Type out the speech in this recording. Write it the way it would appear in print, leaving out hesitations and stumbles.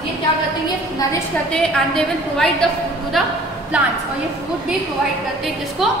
ये क्या करते हैं? ये नरिश करते हैं and they will provide the food to the plants. और ये फूड भी प्रोवाइड करते हैं किसको?